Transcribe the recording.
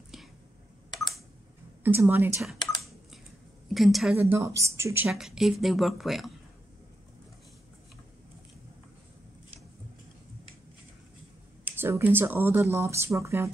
And the monitor. You can turn the knobs to check if they work well. So we can see all the knobs work well.